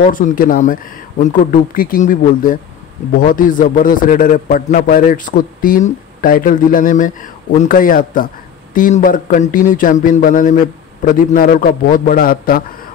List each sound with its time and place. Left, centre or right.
0.0 s speech: left